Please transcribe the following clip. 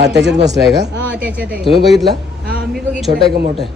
हा, त्याच्यात बसलाय का? हा, त्याच्यात आहे. तुम्ही बघितला? हा, मी बघितलं. छोटा आहे का मोठा आहे?